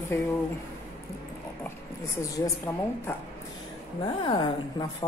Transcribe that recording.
Veio esses dias para montar. Na